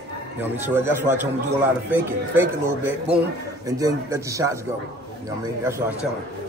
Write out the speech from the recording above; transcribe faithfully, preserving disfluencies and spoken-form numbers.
You know what I mean? So that's why I told him to do a lot of faking. Fake a little bit, boom, and then let the shots go. You know what I mean? That's what I was telling him.